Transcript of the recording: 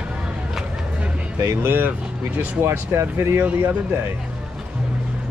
They live. We just watched that video the other day.